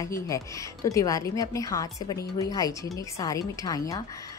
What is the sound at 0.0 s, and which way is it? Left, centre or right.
Speech, centre.